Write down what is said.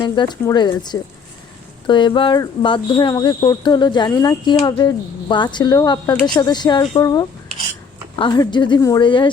গাছ মরে গেছে। তো এবার বাধ্য হয়ে আমাকে করতে হলো, জানি না কী হবে, বাঁচলেও আপনাদের সাথে শেয়ার করব, আর যদি মরে যায়।